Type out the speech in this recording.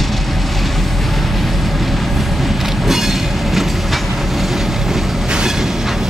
(no speech)